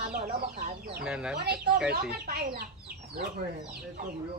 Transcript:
500 แล้วบ่ขาย นั่นนะ บ่ได้ต้ม ไก่ตี ไปล่ะ เดี๋ยวค่อยไปต้มอยู่